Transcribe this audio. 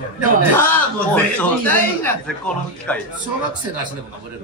でもまあもう絶対じゃん。絶好の機会。小学生の足でも登れる。